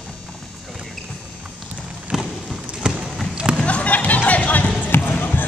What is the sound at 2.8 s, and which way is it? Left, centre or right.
Clip-clop, centre.